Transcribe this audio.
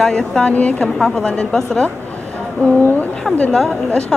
الثانية كمحافظا للبصرة، والحمد لله الأشخاص.